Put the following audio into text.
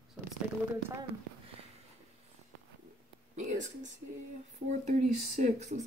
So let's take a look at the time. You guys can see 4:36. Looks